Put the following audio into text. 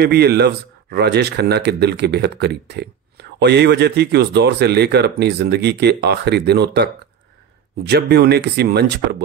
में भी ये लफ्ज राजेश खन्ना के दिल के बेहद करीब थे और यही वजह थी कि उस दौर से लेकर अपनी जिंदगी के आखिरी दिनों तक जब भी उन्हें किसी मंच पर।